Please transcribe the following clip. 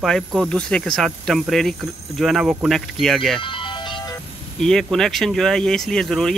Pipe को दूसरे के साथ टेम्परेरी जो है ना वो कनेक्ट किया गया है। ये कनेक्शन जो है ये इसलिए ज़रूरी।